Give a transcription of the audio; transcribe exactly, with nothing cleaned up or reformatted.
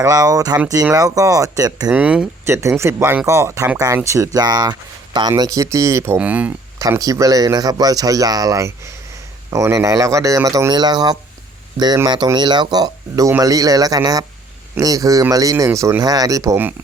เราทำจริงแล้วก็เจ็ดถึงเจ็ดถึงสิบวันก็ทำการฉีดยาตามในคลิปที่ผมทำคลิปไว้เลยนะครับ ว่าใช้ยาอะไร โอ้ไหนๆเราก็เดินมาตรงนี้แล้วครับ เดินมาตรงนี้แล้วก็ดูมะลิเลยแล้วกันนะครับ นี่คือมะลิหนึ่งศูนย์ห้าที่ผม